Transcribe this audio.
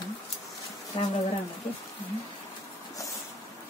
राम्रो गर के।